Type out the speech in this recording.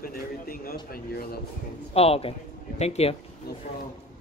Open everything up and you're allowed to go. Oh, okay. Thank you. No problem.